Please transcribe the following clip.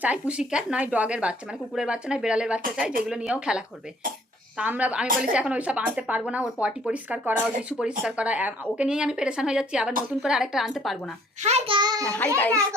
চাই পুষি ক্যাট নয় ডগের বাচ্চা, মানে কুকুরের বাচ্চা নয় বিড়ালের বাচ্চা চাই, যেগুলো নিয়েও খেলা করবে। তা আমি বলেছি এখন ওইসব আনতে পারবো না, ওর পটি পরিষ্কার করা, ওর কিছু পরিষ্কার করা, ওকে নিয়েই আমি পেরেশান হয়ে যাচ্ছি, আবার নতুন করে আরেকটা আনতে পারবো না। Hi guys. Hi guys.